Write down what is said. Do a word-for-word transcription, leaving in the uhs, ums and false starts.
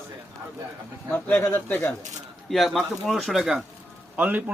মাত্র এক হাজার টাকা, ইয়া মাত্র পনেরোশো টাকা, অনলি।